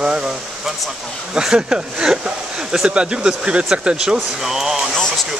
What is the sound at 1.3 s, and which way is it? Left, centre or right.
Speech, centre.